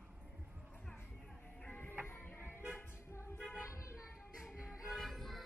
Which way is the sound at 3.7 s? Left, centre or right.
Left.